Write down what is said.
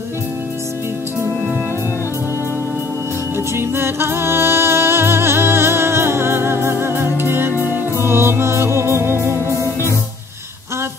Speak to a dream that I can call my own. I